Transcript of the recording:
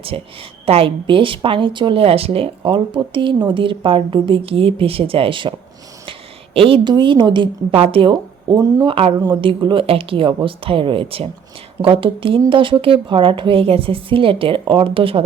তাই বেশ পানি চলে আসলে অল্পতেই নদীর পাড় ডুবে গিয়ে ভেসে যায় সব। এই দুই নদী বাদেও অন্য আরও নদীগুলো একই অবস্থায় রয়েছে। গত 3 দশকে ভরাট হয়ে গেছে সিলেটের অর্ধ।